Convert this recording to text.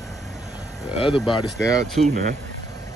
The other body style too now.